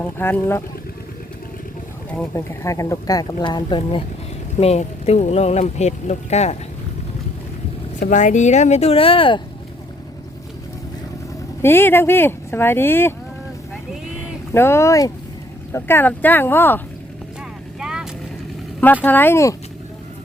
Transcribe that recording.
2,000 เนาะ ทางเพิ่นก็พากันลกก้ากับหลานเพิ่นไง แม่ตู้น้องน้ำเพชรลกก้า สบายดีเด้อแม่ตู้เด้อ พี่ทั้งพี่สบายดี สบายดี โดย ลกก้ารับจ้างบ่ จ้าง มัดเท่าไรนี่